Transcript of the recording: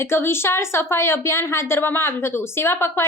એક વિશાળ સફાઈ અભિયાન હાથ ધરવામાં આવ્યું હતું. સેવા પખવાડિયા.